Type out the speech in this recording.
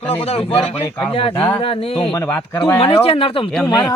તને જીવડા પડે કાળ મોઢા. અલ્યા, જીવડા નહીં. તું મને વાત કરવા આવ્યો? તું મને ક્યાં નડતો? તું એમ નહીં. મારા.